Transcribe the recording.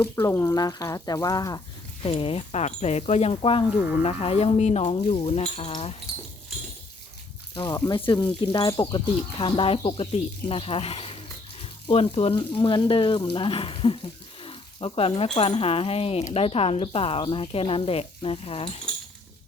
บลงนะคะ แต่ว่าแผลปากแผลก็ยังกว้างอยู่นะคะ ยังมีหนองอยู่นะคะ ก็ไม่ซึมกินได้ปกติทานได้ปกตินะคะ อ้วนท้วนเหมือนเดิมนะ ว่าควานแม่ควานหาให้ได้ทานหรือเปล่านะคะแค่นั้นแหละนะคะ